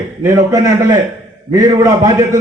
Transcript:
నేను ఒక్కరిని అంటలే, మీరు కూడా బాధ్యత.